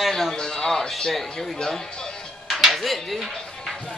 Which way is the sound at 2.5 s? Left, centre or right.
Centre.